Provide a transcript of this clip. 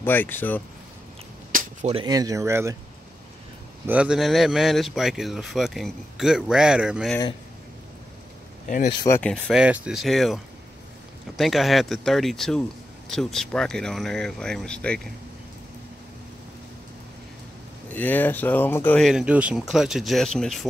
Bike, so for the engine rather. But other than that, man, this bike is a fucking good rider, man. And it's fucking fast as hell. I think I had the 32 tooth sprocket on there, if I ain't mistaken. Yeah, so I'm gonna go ahead and do some clutch adjustments for.